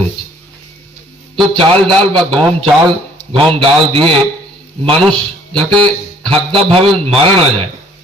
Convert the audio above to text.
হয়েছে। তো চাল ডাল বা গম চাল গম ডাল দিয়ে মানুষ যাতে খাদ্যাভাবে মারা না যায়।